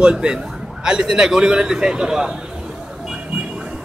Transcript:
Ballpen. Alis na, kunin ko na lisensya ko ah.